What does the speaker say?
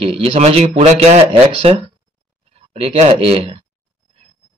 ये समझिए कि पूरा क्या है, x है और ये क्या है, a है।